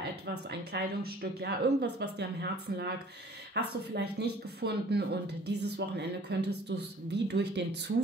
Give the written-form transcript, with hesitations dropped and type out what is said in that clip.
Etwas, ein Kleidungsstück, ja, irgendwas, was dir am Herzen lag, hast du vielleicht nicht gefunden und dieses Wochenende könntest du es wie durch den Zufall.